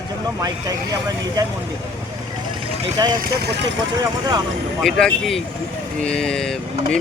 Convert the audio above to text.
জন্য মাইক টাইক নিয়ে আমরা নিয়ে যাই মন্দির। এটাই হচ্ছে প্রত্যেক বছরই আমাদের আনন্দ। এটা কি?